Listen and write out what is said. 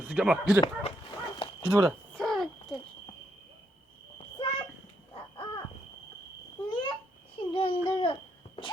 Yapma gidin. Git buradan. Sen. Sen niye döndürüyorsun?